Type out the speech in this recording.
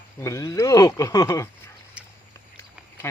Beluk.